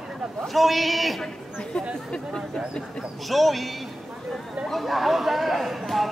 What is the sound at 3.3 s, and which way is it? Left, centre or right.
Speech, centre.